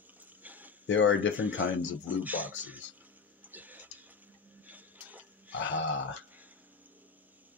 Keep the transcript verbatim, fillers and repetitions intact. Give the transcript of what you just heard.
There are different kinds of loot boxes. Aha.